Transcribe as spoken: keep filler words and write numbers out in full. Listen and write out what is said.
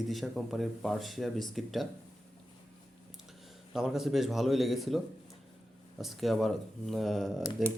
বিদিশা কোম্পানির পার্সিয়া বিস্কিটটা আমার কাছে বেশ ভালোই লেগেছিল। আজকে আবার।